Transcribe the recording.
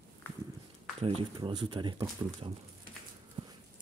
To nejdřív prolezu tady, pak půjdu tam.